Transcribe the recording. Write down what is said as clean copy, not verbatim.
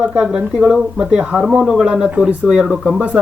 ಗ್ರಂಥಿಗಳು ಮತ್ತು ಹಾರ್ಮೋನುಗಳನ್ನು ತೋರಿಸುವ ಎರಡು ಕಂಬ.